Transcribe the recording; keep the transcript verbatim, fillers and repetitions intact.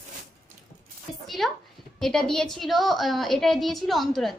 এসেছিল, এটা দিয়েছিল, এটা দিয়েছিল অন্তরা।